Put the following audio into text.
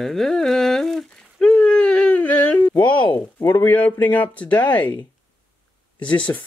Whoa, what are we opening up today? Is this a